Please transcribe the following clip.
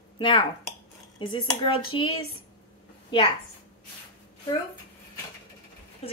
Now, is this a grilled cheese? Yes. Proof? Because